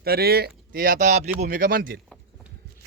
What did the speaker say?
तरी ते आता आपली भूमिका मानतील.